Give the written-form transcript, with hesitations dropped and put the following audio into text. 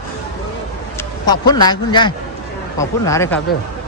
ขอบคุณหลายคุณยาย ขอบคุณหลายเลยครับเด้อ